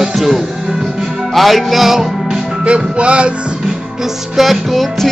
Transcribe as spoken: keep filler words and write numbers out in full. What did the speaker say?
Do. I know it was the speckled.